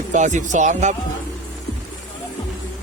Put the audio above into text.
ต่อ 12ครับ